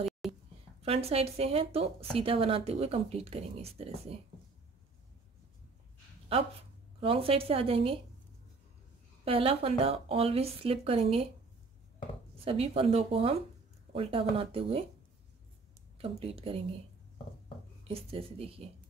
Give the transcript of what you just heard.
Front side से हैं तो सीधा बनाते हुए कंप्लीट करेंगे इस तरह से। अब रॉन्ग साइड से आ जाएंगे, पहला फंदा ऑलवेज स्लिप करेंगे, सभी फंदों को हम उल्टा बनाते हुए कंप्लीट करेंगे इस तरह से। देखिए।